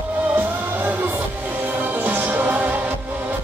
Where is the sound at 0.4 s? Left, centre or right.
Right.